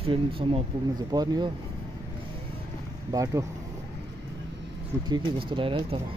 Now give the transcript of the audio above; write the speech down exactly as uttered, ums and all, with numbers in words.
रेस्टुरेन्टसम्म पुग्नु चाहिँ पर्ने हो। बाटो के के जस्तो लागिरहेको, तर।